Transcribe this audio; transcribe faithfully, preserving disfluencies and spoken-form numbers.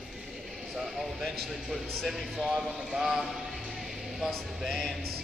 So I'll eventually put seventy-five on the bar plus the bands.